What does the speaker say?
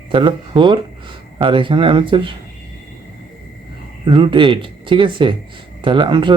তাহলে 4 আর এখানে আমাদের √8, ঠিক আছে। তাহলে আমরা